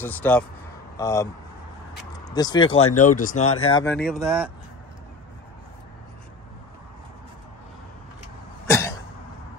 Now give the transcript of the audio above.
and stuff. This vehicle I know does not have any of that.